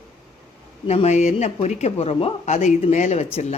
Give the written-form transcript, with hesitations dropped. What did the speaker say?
நம்ம என்ன பொரிக்க போகிறோமோ அதை இது மேலே வச்சிடலாம்.